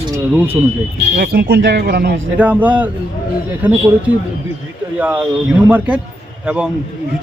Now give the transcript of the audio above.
Rules অনুযায়ী। এটা কোন কোন জায়গায় করানো হয়েছে? এটা আমরা এখানে করেছি নিউ মার্কেট এবং।